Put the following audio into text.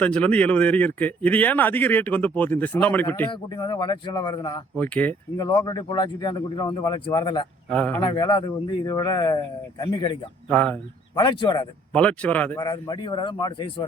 65லேருந்து 70 வரைக்கும் இருக்கு. இது ஏன்னா அதிக ரேட்டுக்கு வந்து போகுது இந்த சிந்தாமணி குட்டி? கர்நாடகா குட்டிங்க வந்து வளர்ச்சி நல்லா வருதுண்ணா. ஓகே. இங்க லோக்கல் குட்டி, பொள்ளாச்சி குட்டி, அந்த குட்டிலாம் வந்து வளர்ச்சி வரதில்ல. ஆனா விலை அது வந்து இதை விட கம்மி கிடைக்கும். வளர்ச்சி வராது. வளர்ச்சி வராது. வராது, மடி வராது, மாடு சைஸ் வராது.